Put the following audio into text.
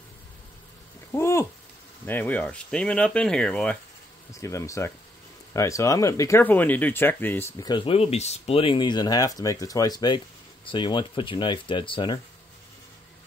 Whoo! Man, we are steaming up in here, boy. Let's give them a second. All right, so I'm going to be careful when you do check these, because we will be splitting these in half to make the twice baked. So you want to put your knife dead center.